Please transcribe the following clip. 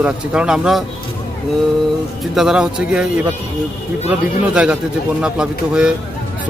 রাখছি, কারণ আমরা চিন্তাধারা হচ্ছে গিয়ে এবার ত্রিপুরা বিভিন্ন জায়গাতে যে বন্যা প্লাবিত হয়ে।